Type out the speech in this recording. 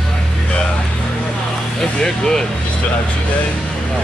Yeah. They're good. You still have cheat day? No.